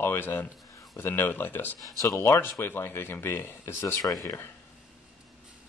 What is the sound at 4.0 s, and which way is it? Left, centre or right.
Speech, left.